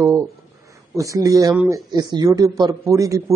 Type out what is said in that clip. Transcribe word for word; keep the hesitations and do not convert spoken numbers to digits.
तो इसलिए हम इस यूट्यूब पर पूरी की पूरी।